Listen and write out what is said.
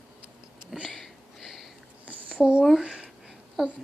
Four of